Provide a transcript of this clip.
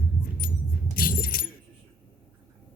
(no speech)